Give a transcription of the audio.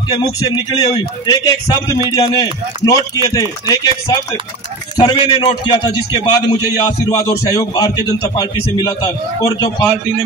के मुख से निकली हुई एक एक शब्द मीडिया ने नोट किए थे, एक एक शब्द सर्वे ने नोट किया था, जिसके बाद मुझे ये आशीर्वाद और सहयोग भारतीय जनता पार्टी से मिला था। और जो पार्टी ने।